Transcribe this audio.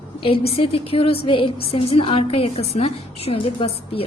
Elbise dikiyoruz ve elbisemizin arka yakasına şöyle basit bir